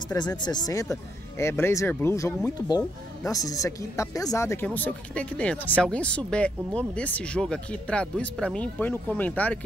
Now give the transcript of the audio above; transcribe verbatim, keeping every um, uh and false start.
trezentos e sessenta, é BlazBlue, jogo muito bom. Nossa, isso aqui tá pesado aqui, eu não sei o que que tem aqui dentro. Se alguém souber o nome desse jogo aqui, traduz pra mim, põe no comentário que